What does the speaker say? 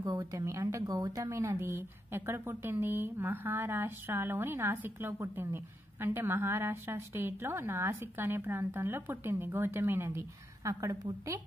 గౌతమి అంటే గౌతమి నది ఎక్కడ పుట్టింది? మహారాష్ట్రలోని నాసిక్లో పుట్టింది. అంటే మహారాష్ట్ర స్టేట్లో నాసిక్ అనే ప్రాంతంలో పుట్టింది గౌతమి నది. అక్కడ పుట్టి